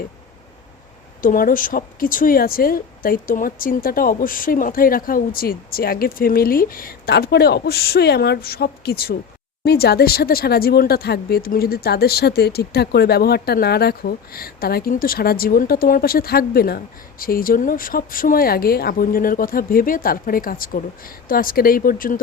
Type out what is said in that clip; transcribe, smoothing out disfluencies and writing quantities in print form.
তোমারও সব কিছুই আছে, তাই তোমার চিন্তাটা অবশ্যই মাথায় রাখা উচিত যে আগে ফ্যামিলি, তারপরে অবশ্যই আমার সব কিছু। তুমি যাদের সাথে সারা জীবনটা থাকবে, তুমি যদি তাদের সাথে ঠিকঠাক করে ব্যবহারটা না রাখো, তারা কিন্তু সারা জীবনটা তোমার পাশে থাকবে না। সেই জন্য সব সময় আগে আপনজনের কথা ভেবে তারপরে কাজ করো। তো আজকের এই পর্যন্ত।